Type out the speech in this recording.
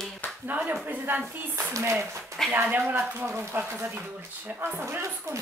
No, ne ho prese tantissime. Andiamo un attimo con qualcosa di dolce. Ah, sta pure lo scontrino.